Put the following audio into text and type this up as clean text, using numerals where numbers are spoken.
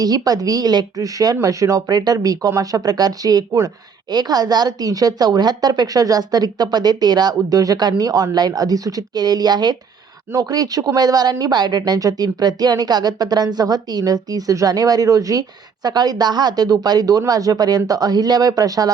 ही पदवी, electrician, machine operator, BCom अशा प्रकारची एकूण 1374पेक्षा जास्त रिक्त पदे 13 उद्योजकांनी ऑनलाईन अधिसूचित केलेली आहेत. नोकरी इच्छुक उमेदवारांनी बायोडेटांच्या तीन प्रती आणि कागदपत्रांसह 30 जानेवारी रोजी सकाळी 10 ते दुपारी 2 वाजेपर्यंत अहिल्याबाई प्रशाला.